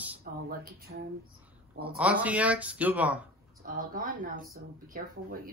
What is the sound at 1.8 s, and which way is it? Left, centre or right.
Speech, centre.